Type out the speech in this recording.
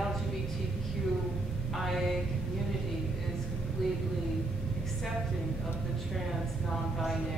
LGBTQIA community is completely accepting of the trans, non-binary.